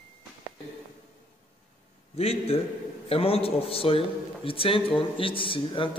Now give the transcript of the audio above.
Weigh the amount of soil retained on each sieve and